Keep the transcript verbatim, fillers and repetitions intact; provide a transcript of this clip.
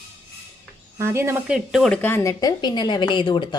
ആദ്യം നമുക്ക് ഇട്ട് കൊടുക്കാം, എന്നിട്ട് പിന്നെ ലെവൽ ചെയ്ത് കൊടുത്താൽ.